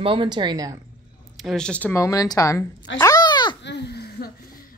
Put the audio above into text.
Momentary nap. It was just a moment in time. Ah!